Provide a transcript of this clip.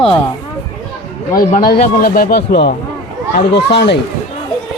మరి బండాల షాప్ ఉంది బైపాస్లో, ఆడికి వస్తాండి.